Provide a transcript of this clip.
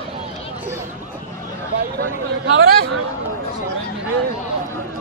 خبر۔